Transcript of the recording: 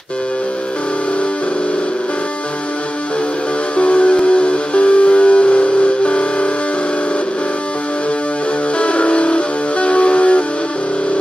(no speech)